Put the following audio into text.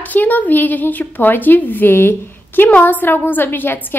Aqui no vídeo a gente pode ver que mostra alguns objetos que